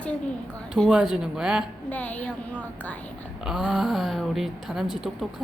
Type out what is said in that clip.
주는 거예요. 도와주는 거야? 네, 영어가요. 아, 우리 다람쥐 똑똑하네.